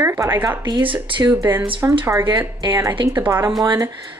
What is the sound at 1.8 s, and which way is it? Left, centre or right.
Speech, right.